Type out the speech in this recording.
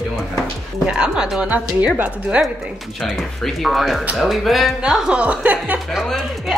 Doing huh? Yeah, I'm not doing nothing. You're about to do everything. You trying to get freaky while I got the belly, babe? No. Is that how you feeling? Yeah,